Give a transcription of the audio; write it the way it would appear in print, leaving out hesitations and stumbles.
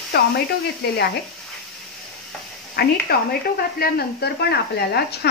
Tomato घेतलेले आहे आणि टोमॅटो घातल्यानंतर पण आपल्याला छान.